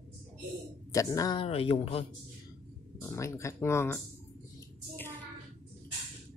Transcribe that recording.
Chỉnh nó rồi dùng thôi. Máy cũng khá ngon á.